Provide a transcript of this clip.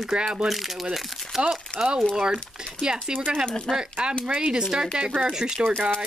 Grab one and go with it. Oh, oh Lord. Yeah, see, we're gonna have, I'm ready to start that grocery store, guys.